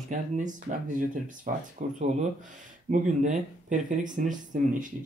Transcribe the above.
Geldiniz. Ben fizyoterapist Fatih Kurtoğlu. Bugün de periferik sinir sistemini işleyeceğiz.